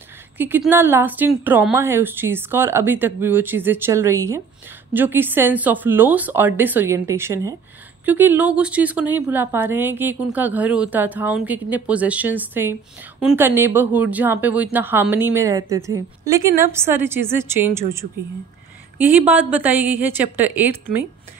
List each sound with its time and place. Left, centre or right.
0.4 s speech: centre